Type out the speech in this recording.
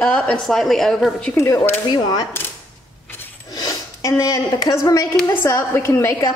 Up and slightly over, but you can do it wherever you want. And then because we're making this up, we can make up